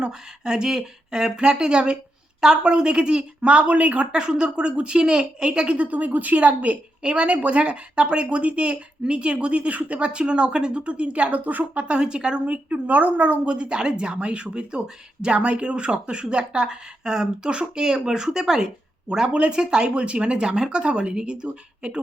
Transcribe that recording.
যে ফ্ল্যাটে যাবে। তারপরেও দেখেছি মা বললে এই ঘরটা সুন্দর করে গুছিয়ে নে, এইটা কিন্তু তুমি গুছিয়ে রাখবে। এই মানে বোঝা। তারপরে গদিতে, নিচের গদিতে শুতে পারছিল না, ওখানে দুটো তিনটে আরও তোষক পাতা হয়েছে, কারণ একটু নরম নরম গদিতে, আরে জামাই শোবে তো, জামাই কিরকম শক্ত শুধু একটা তোষকে শুতে পারে? ওরা বলেছে তাই বলছি, মানে জামাইয়ের কথা বলেনি, কিন্তু একটু।